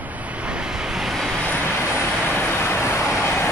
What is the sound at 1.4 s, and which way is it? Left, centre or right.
Train, left.